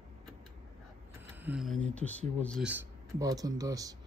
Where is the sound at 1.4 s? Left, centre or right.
Centre.